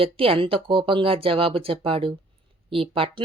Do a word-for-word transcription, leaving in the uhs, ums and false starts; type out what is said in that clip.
వ్యక్తి అంత కోపంగా జవాబు చెప్పాడు? ఈ పట్నం.